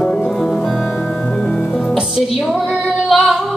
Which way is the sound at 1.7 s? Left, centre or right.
Centre.